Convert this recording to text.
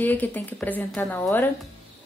Que tem que apresentar na hora.